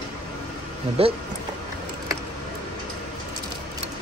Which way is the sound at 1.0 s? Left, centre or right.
Centre.